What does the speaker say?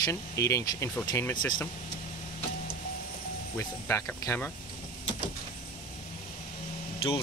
8-inch infotainment system with backup camera, dual.